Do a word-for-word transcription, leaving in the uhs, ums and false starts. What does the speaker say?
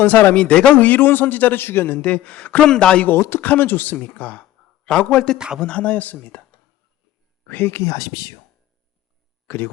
사람이 내가 의로운 선지자를 죽였는데 그럼 나 이거 어떻게 하면 좋습니까? 라고 할 때 답은 하나였습니다. 회개하십시오. 그리고